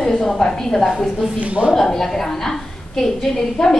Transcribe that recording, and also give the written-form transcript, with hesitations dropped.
Io sono partita da questo simbolo, la melagrana, che genericamente